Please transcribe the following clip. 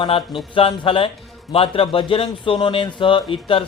प्रमाणात नुकसान झालंय. मात्र बजरंग सोनवणेंसह इतर